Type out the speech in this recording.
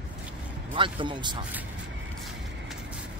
Like the Most High.